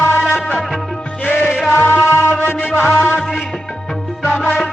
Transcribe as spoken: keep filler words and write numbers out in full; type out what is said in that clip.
बालक शेगाव निवासी समर्थ.